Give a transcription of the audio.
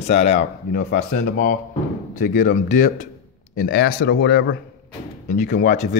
Inside out. You know, if I send them off to get them dipped in acid or whatever, and you can watch a video.